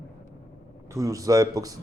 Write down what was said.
Tu już zaepoksydowałem.